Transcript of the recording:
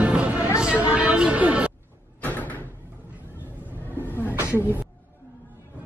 是一。